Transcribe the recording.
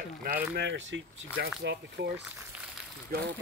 Not in there. She bounces off the course. She's going.